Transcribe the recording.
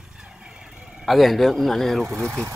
Agende ng'a nere okobeka.